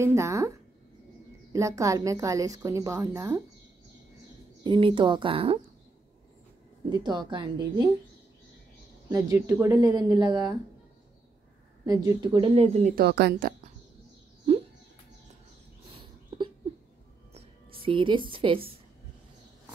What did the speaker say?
ఇలా కాలు మీద కాలు వేసుకొని బాగుందా? ఇది మీ తోక, ఇది తోక అండి. ఇది నా జుట్టు కూడా లేదండి, ఇలాగా నా జుట్టు కూడా లేదు మీ తోక అంతా. Serious face.